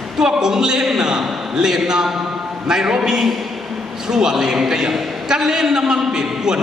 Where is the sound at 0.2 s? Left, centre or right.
Centre.